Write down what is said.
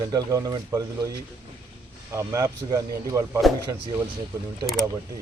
Central government పరిధిలో ఆ maps కానివ్వండి, వాళ్ళ పర్మిషన్స్ ఇవ్వాల్సినవి కొన్ని ఉంటాయి కాబట్టి.